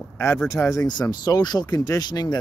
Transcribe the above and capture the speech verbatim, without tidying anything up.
Advertising, some social conditioning that